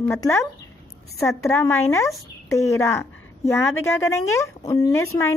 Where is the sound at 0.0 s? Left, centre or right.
Centre.